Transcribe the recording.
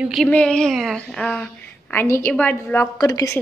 क्योंकि मैं आने के बाद व्लॉग करके।